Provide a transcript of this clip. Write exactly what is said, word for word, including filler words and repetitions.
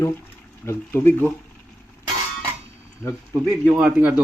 Nagtubig oh. Nagtubig yung ating adobo.